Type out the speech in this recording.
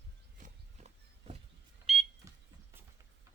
(no speech)